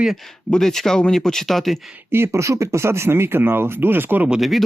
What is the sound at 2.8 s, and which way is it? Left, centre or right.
Speech, right.